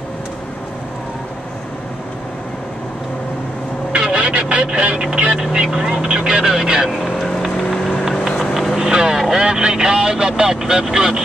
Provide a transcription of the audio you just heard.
Wait a bit and get the group together again. So all three cars are back, that's good.